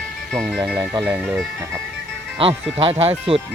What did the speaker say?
ช่วงแรงๆก็แรงเลยนะครับ เอาสุดท้ายท้ายสุด